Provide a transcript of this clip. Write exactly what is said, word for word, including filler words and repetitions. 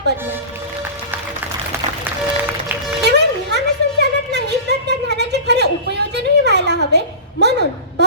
पद्मश्री. केवळ ज्ञान असून चालत नाही, तर त्या ज्ञानाचे खरे उपयोजनही व्हायला हवे. म्हणून.